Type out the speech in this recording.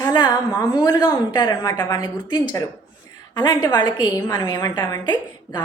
చాలా మామూలుగా ఉంటారనమాట, వాళ్ళని గుర్తించరు. అలాంటి వాళ్ళకి మనం ఏమంటామంటే